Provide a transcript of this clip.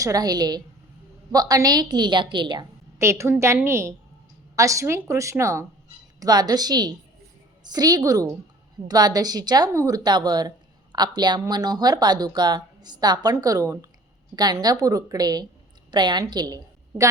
राहिले व अनेक लीला केल्या. तेथून त्यांनी अश्विन कृष्ण द्वादशी श्री गुरु द्वादशीच्या मुहूर्तावर आपल्या मनोहर पादुका स्थापन करून गाणगापूरकडे प्रयाण केले.